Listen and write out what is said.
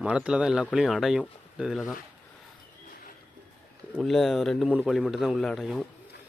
மரத்தில் தான் எல்லா கோழியும் அடையும். இந்த இதில் தான் உள்ள 2-3 கோழி மட்டும் தான் உள்ளே அடையும்.